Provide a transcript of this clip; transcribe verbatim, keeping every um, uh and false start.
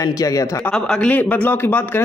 किया गया था। अब अगले बदलाव की बात करें।